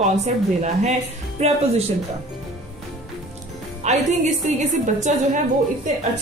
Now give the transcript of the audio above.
Concept देना है preposition का। I think इस तरीके से बच्चा जो है वो इतने अच्छे।